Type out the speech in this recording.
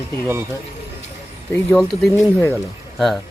থেকে জল উঠে। তো এই জল তো 3 দিন হয়ে গেল। হ্যাঁ।